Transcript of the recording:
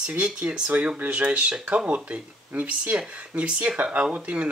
Свете свое ближайшее. Кого ты? Не все, не всех, а вот именно.